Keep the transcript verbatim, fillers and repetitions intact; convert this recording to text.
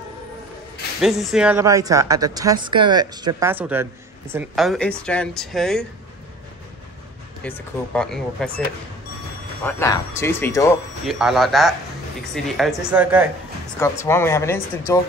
This is the elevator at the Tesco Extra Basildon. It's an Otis Gen two. Here's the cool button, we'll press it right now. Two-speed door, you, I like that. You can see the Otis logo. It's got one, we have an instant door.